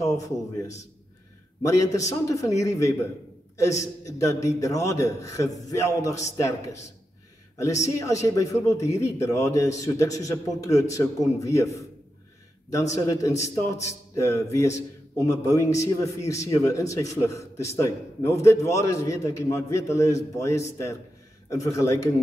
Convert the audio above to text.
Tafel wees. Maar die interessante van hierdie webbe is dat die drade geweldig sterk is. Hulle sê as jy byvoorbeeld hierdie drade so dik soos 'n potlood sou kon weef, dan sou dit in staat wees om 'n Boeing 747 in sy vlug te stuit. Nou of dit waar is, weet ek nie, maar ek weet hulle is baie sterk in vergelyking.